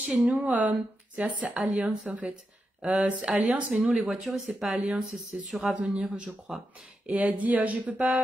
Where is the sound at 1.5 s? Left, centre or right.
Centre.